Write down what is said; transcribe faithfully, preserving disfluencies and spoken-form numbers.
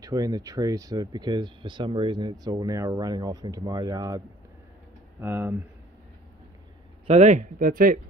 Between the trees, so because for some reason it's all now running off into my yard. Um, so there, that's it.